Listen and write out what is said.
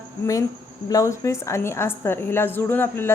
Main blouse piece आणि अस्तर ह्याला जोडून आपल्याला.